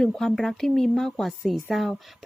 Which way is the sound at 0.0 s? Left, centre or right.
Centre.